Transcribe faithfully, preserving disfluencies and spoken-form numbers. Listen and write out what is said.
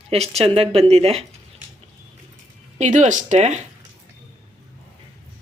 ಎಷ್ಟು ಚೆಂದಾಗಿ ಬಂದಿದೆ. ಇದು ಅಷ್ಟೇ.